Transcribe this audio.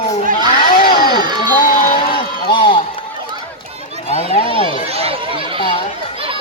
เอาโอ้โห แล้วก็ เอาแล้ว ยิงต่อ